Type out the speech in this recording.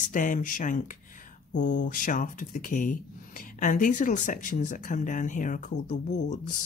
Stem, shank or shaft of the key. And these little sections that come down here are called the wards.